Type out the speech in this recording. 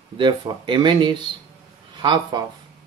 Therefore Mn is half of